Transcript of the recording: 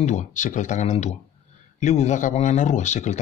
Dua, circle-taka na dua. Levu cakava ga na rua, circle-taka.